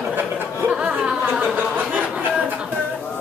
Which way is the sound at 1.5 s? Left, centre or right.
Right.